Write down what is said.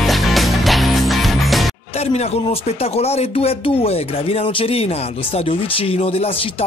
Termina con uno spettacolare 2-2 Gravina Nocerina, allo stadio vicino della città